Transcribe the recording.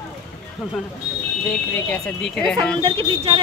देख रहे कैसे दिख रहे हैं। समुद्र के बीच जा रहे।